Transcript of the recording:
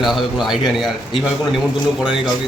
না হবে কোনো আইডিয়া নেই, আর এইভাবে কোনো নেমন্তন্ন করা নেই কাউকে।